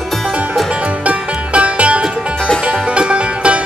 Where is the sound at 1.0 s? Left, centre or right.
Right.